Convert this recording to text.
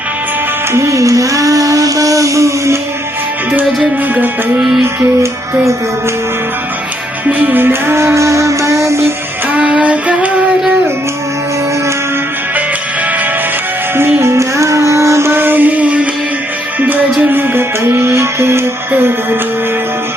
నీ నామమునే ధ్వజముగ పైకెత్తెదను. నీ నామమే ఆధారము. నీ నామమునే ధ్వజముగ పైకెత్తెదను.